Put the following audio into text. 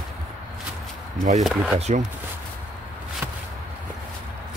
No hay explicación.